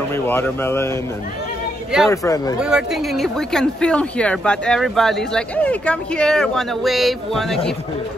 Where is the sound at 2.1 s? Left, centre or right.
Centre.